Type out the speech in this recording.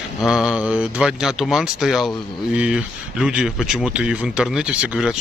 2 дня туман стоял, и люди почему-то и в интернете все говорят,